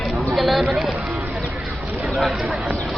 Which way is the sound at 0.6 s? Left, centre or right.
Centre.